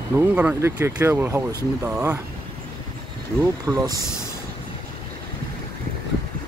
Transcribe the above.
누군가는 이렇게 개업을 하고 있습니다. U 플러스.